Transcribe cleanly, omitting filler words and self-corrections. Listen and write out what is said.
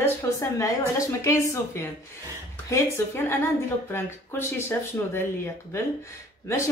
علاش حسام معايا وعلاش ما كاين سفيان؟ حيت سفيان أنا ندير له prank، كلشي شاف شنو دار ليا قبل، ماشي.